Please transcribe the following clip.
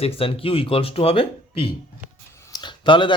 Section Q equals to হবে P. তাহলে।